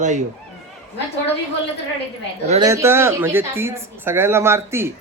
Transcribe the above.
मग थोडं बी बोललं तर रडते बाई. रडत म्हणजे तीच सगळ्यांना मारती.